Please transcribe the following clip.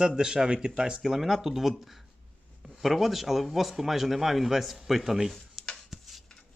Це дешевий китайський ламінат. Тут от проводиш, але воску майже немає, він весь впитаний.